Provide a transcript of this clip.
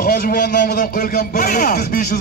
Hoji buva nomidan qo'yilgan bir ho'kiz 500.